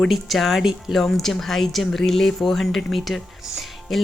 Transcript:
ഓടിച്ചാടി long jump, high jump, relay 400 metre.